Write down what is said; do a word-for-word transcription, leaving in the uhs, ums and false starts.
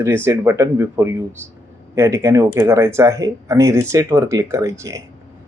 Reset button before use. या ठिकाणी okay करायचं आहे आणि रिसेटवर क्लिक करायची आहे.